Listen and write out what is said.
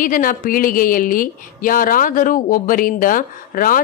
ದಾವೀದನ ಪೀಳಿಗೆಯಲ್ಲಿ ಯಾರಾದರೂ ಒಬ್ಬರಿಂದ.